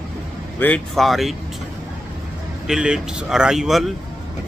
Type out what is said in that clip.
Wait for it till its arrival.